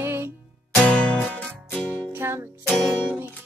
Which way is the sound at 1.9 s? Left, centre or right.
Right.